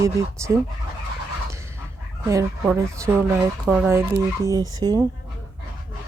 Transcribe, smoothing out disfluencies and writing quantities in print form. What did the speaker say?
দিচ্ছি। এরপরে চুলায় কড়াই দিয়ে দিয়েছি।